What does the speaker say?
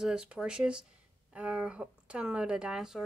Those Porsches, a ton load of dinosaurs.